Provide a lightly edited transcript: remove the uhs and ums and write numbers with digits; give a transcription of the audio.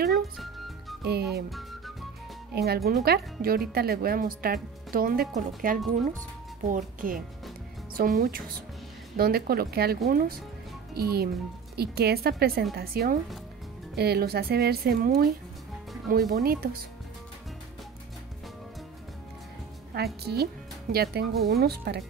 En algún lugar. Yo ahorita les voy a mostrar dónde coloqué algunos, porque son muchos, dónde coloqué algunos y que esta presentación los hace verse muy muy bonitos. Aquí ya tengo unos para